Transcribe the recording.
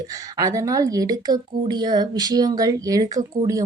அதனால் எடுக்கக்கூடிய விஷயங்கள், எடுக்கக்கூடிய